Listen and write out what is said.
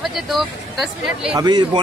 बजे 2-10 minute late. अभी।